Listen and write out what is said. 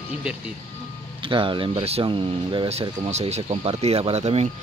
Invertir, ¿no? Claro, la inversión debe ser, como se dice, compartida para también.